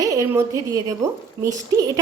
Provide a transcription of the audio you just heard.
এর মধ্যে দিয়ে দেব মিষ্টি। এটা।